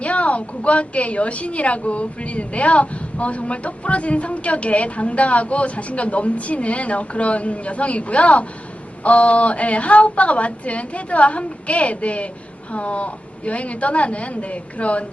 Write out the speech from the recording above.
고고학계의 여신이라고 불리는데요. 정말 똑부러진 성격에 당당하고 자신감 넘치는 그런 여성이고요. 예, 하하 오빠가 맡은 테드와 함께 네, 여행을 떠나는 네, 그런.